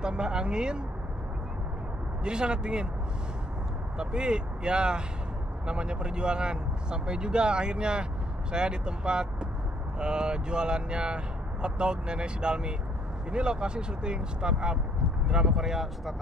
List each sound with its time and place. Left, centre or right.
0.0 s speech: centre
2.2 s speech: centre
4.0 s speech: centre